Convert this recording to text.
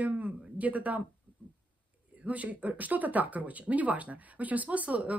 Где-то там, ну, что-то так, короче, ну, неважно. В общем, смысл